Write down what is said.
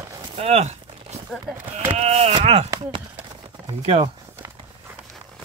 Here you go.